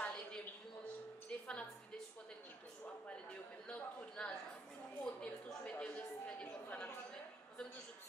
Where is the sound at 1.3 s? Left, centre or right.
Centre.